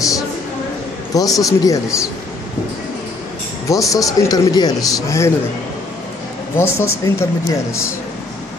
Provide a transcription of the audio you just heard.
Vastus medialis، vastus intermedialis، هنا ده vastus intermedialis.